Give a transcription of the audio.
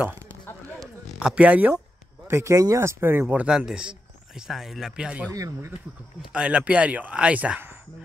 Apiario, pequeñas pero importantes. Ahí está el apiario. El apiario, ahí está.